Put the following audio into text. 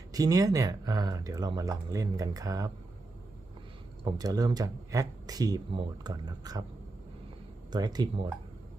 ทีเนี้ยเนี่ยเดี๋ยวเรามาลองเล่นกันครับ ผมจะเริ่มจาก Active Mode ก่อนนะครับ ตัว Active Mode